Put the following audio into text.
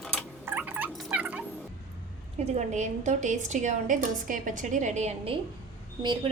ఇదిగోండి, ఎంతో టేస్టీగా ఉండే దోసకాయ పచ్చడి రెడీ అండి. మీరు కూడా.